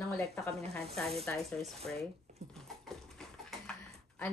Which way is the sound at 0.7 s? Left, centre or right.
Centre.